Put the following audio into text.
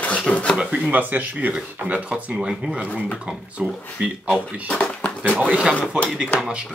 Das stimmt, aber für ihn war es sehr schwierig und er hat trotzdem nur einen Hungerlohn bekommen, so wie auch ich. Denn auch ich habe vor Edeka mal